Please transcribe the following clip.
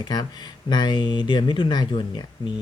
นะครับในเดือนมิถุนายนเนี่ยมี